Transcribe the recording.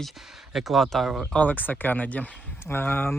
Еклата Алекса Кеннеді.